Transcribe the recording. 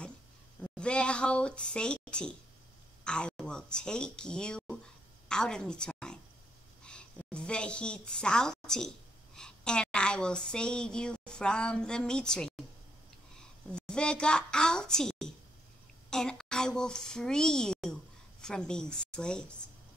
Vehotzeti, I will take you out of Mitzrayim. Vehitzalti, and I will save you from the Mitzrayim. Vega'alti, and I will free you from being slaves.